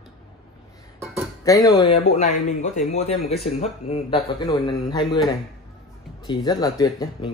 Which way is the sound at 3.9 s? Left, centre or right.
Centre.